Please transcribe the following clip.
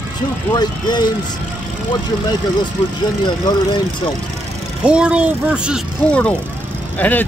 Two great games. What'd you make of this Virginia-Notre Dame tilt? Portal versus portal. And it